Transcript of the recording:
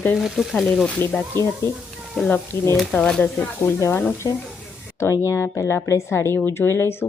ગયું હતું, ખાલી રોટલી બાકી હતી. તો લકીને 10:15 સ્કૂલ જવાનું છે. તો અહીંયા પહેલાં આપણે સાડી એવું જોઈ લઈશું.